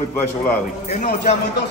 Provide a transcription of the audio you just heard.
Poison la, oui. É non, di amoin,